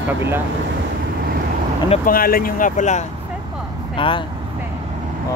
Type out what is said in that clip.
Kabila. Ano pangalan niyo nga pala? Fe po. Fe. Ha? Fe.